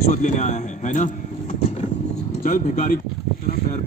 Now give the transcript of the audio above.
रिश्वत लेने आया है, है ना? चल भिखारी तरह पैर।